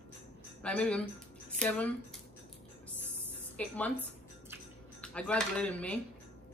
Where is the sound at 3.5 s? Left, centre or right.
Centre.